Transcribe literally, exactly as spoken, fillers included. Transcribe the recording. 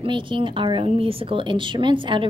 Making our own musical instruments out of